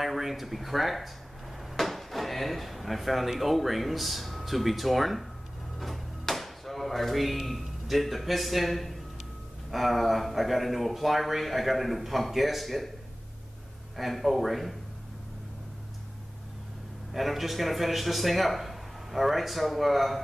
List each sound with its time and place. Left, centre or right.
0.0 s speech: centre
5.8 s drawer open or close: centre
9.7 s speech: centre
13.9 s speech: centre
17.1 s speech: centre